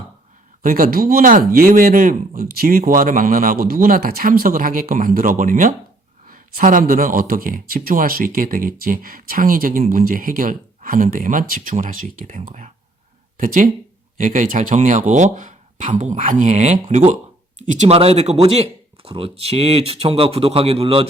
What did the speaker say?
그러니까 누구나 예외를, 지위 고하를 막론하고 누구나 다 참석을 하게끔 만들어 버리면 사람들은 어떻게 집중할 수 있게 되겠지. 창의적인 문제 해결하는 데에만 집중을 할 수 있게 된 거야. 됐지? 여기까지 잘 정리하고 반복 많이 해. 그리고 잊지 말아야 될 거 뭐지? 그렇지. 추천과 구독하기 눌러.